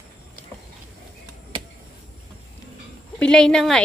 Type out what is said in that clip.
Pilay na nga.